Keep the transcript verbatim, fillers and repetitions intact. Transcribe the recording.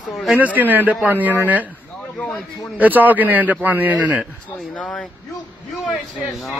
And it's gonna end up on the internet. It's all gonna end up on the internet. twenty-nine. You, you ain't said shit.